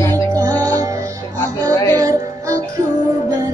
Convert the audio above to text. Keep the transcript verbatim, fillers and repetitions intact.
Agar aku.